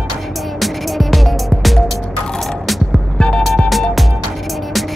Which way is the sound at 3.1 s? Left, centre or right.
Centre.